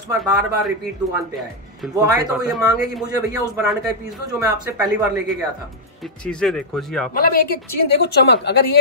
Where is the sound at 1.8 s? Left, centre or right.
Centre.